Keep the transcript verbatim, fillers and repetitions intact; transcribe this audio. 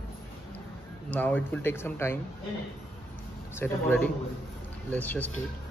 Now it will take some time. Set it ready. Let's just do it.